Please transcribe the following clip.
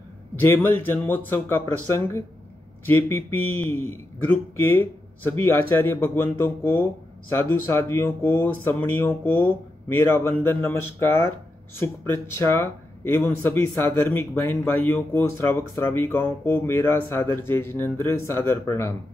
जयमल जन्मोत्सव का प्रसंग जेपीपी ग्रुप के सभी आचार्य भगवंतों को, साधु साध्वियों को, समणियों को मेरा वंदन नमस्कार, सुख प्रच्छा एवं सभी साधर्मिक बहन भाइयों को, श्रावक श्राविकाओं को मेरा सादर जय जिनेंद्र, सादर प्रणाम।